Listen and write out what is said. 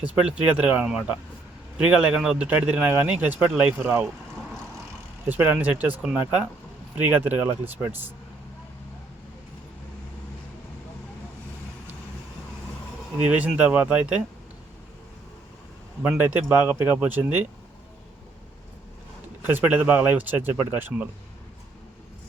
Clutch ప్లేట్లు ఫ్రీగా తిరగాలన్నమాట. ఫ్రీగా లేకుండా వద్దు, టైట్ తిరిగినా కానీ clutch plate life రావు. క్లచ్ ప్లేట్ అన్నీ సెట్ చేసుకున్నాక ఫ్రీగా తిరగాల క్లచ్ ప్లేట్స్. ఇది వేసిన తర్వాత అయితే బండి అయితే బాగా పికప్ వచ్చింది. క్లచ్ ప్లేట్ అయితే బాగా లైఫ్ వచ్చాయి చెప్పాడు కస్టమర్.